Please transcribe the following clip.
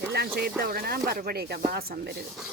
எல்லாம் சேர்த்த உடனே மறுபடியும் வாசம் வருது.